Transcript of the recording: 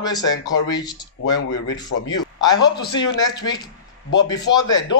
Always encouraged when we read from you. I hope to see you next week, but before then, don't